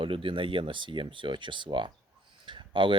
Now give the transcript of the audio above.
Людина є носієм цього числа. Але